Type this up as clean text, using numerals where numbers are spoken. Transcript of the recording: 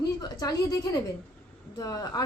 আপনি চালিয়ে দেখে নেবেন। আর।